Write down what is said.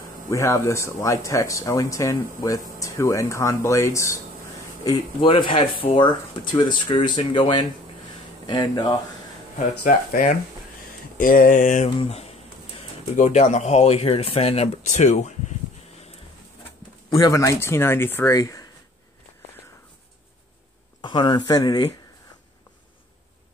We have this Litex Ellington with two Encon blades. It would have had four, but two of the screws didn't go in. And that's that fan. And we go down the hallway here to fan number two. We have a 1993 Hunter Infinity.